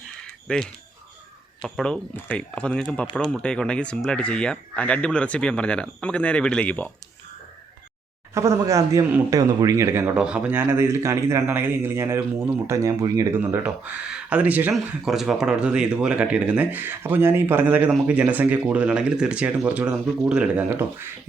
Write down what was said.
ദേ പപ്പടവും മുട്ടയും. അപ്പോൾ നിങ്ങൾക്കും പപ്പടവും മുട്ടയൊക്കെ ഉണ്ടെങ്കിൽ സിമ്പിളായിട്ട് ചെയ്യാം. അതിന്റെ അടിപൊളി റെസിപ്പി ഞാൻ പറഞ്ഞുതരാം. നമുക്ക് നേരെ വീട്ടിലേക്ക് പോകാം. അപ്പോൾ നമുക്ക് ആദ്യം മുട്ടയൊന്ന് പുഴുങ്ങിയെടുക്കാം കേട്ടോ. അപ്പോൾ ഞാനത് ഇതിൽ കാണിക്കുന്ന രണ്ടാണെങ്കിൽ എങ്കിലും ഞാനൊരു 3 മുട്ട ഞാൻ പുഴുങ്ങിയെടുക്കുന്നുണ്ട് കേട്ടോ. അതിനുശേഷം കുറച്ച് പപ്പടം എടുത്തത് ഇതുപോലെ കട്ടിയെടുക്കുന്നത്. അപ്പോൾ ഞാൻ ഈ പറഞ്ഞതൊക്കെ നമുക്ക് ജനസംഖ്യ കൂടുതലാണെങ്കിൽ തീർച്ചയായിട്ടും കുറച്ചുകൂടെ നമുക്ക് കൂടുതലെടുക്കാം കേട്ടോ.